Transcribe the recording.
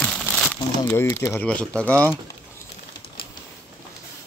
항상 여유 있게 가져가셨다가.